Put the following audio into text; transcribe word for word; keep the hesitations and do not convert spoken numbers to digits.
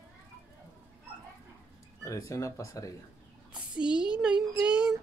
Parece una pasarela. Sí, no inventes.